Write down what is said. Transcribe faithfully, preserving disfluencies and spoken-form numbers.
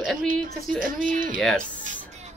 And me, just you and me. Yes.